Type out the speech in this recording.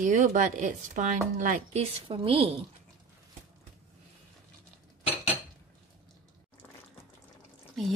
You, but it's fine like this for me.